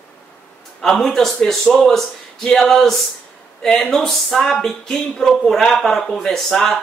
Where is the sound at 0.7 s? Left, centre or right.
Centre.